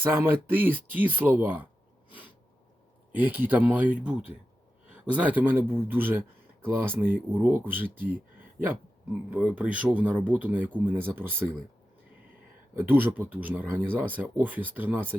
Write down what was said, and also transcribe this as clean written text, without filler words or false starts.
Саме ті слова, які там мають бути. Ви знаєте, у мене був дуже класний урок в житті. Я прийшов на роботу, на яку мене запросили. Дуже потужна організація, офіс 13.